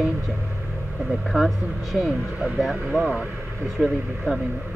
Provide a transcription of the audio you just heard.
Changing. And the constant change of that law is really becoming